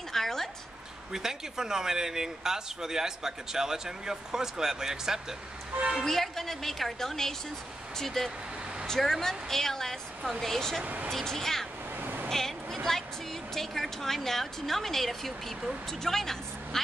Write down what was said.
Ireland. We thank you for nominating us for the Ice Bucket Challenge, and we of course gladly accept it. We are going to make our donations to the German ALS Foundation, DGM. And we'd like to take our time now to nominate a few people to join us.